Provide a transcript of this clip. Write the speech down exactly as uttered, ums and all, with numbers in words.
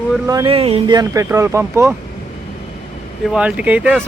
ఊర్లోని Indian petrol pump ఇవాళకైతే.